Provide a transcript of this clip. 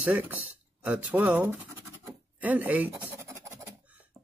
6, a 12, an 8,